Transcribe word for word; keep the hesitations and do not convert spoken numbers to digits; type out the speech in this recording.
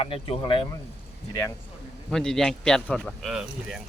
อันนี้จูข้างในมันสีแดง มันสีแดงแปดพดว่ะ เออมันสีแดง